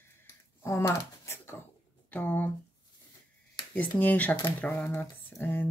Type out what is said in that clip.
O matko, to jest mniejsza kontrola nad